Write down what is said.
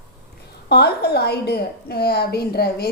Alkaloid அப்படின்ற.